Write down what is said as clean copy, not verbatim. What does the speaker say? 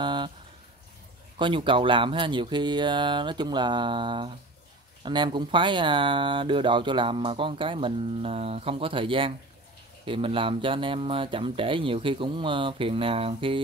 có nhu cầu làm ha. Nhiều khi nói chung là anh em cũng khoái đưa đồ cho làm mà có một cái mình không có thời gian thì mình làm cho anh em chậm trễ, nhiều khi cũng phiền nàn khi.